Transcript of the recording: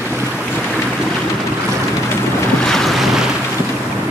(no speech)